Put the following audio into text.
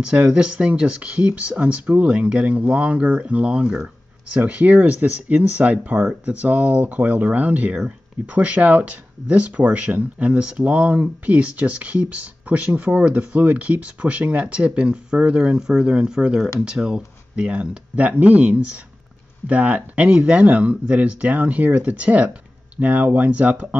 So this thing just keeps unspooling, getting longer and longer. So here is this inside part that's all coiled around here. You push out this portion, and this long piece just keeps pushing forward. The fluid keeps pushing that tip in further and further and further until the end. That means that any venom that is down here at the tip now winds up